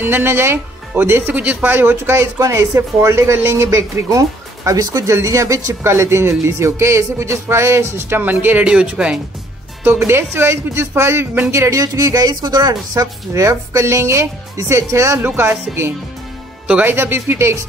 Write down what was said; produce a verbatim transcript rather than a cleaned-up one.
अंदर ना जाए। और देख सकते कुछ इस प्रकार हो चुका है। इसको ऐसे फोल्ड कर लेंगे बैटरी को। अब इसको जल्दी से यहाँ पे चिपका लेते हैं जल्दी से। ओके, ऐसे कुछ इस प्रकार सिस्टम बन के रेडी हो चुका है। तो देख सकते गाइस कुछ इस प्रकार बन के रेडी हो चुकी है। गाइस इसको थोड़ा सब रफ कर लेंगे जिससे अच्छा सा लुक आ सके। तो गाइस अब इसकी टेक्स्ट।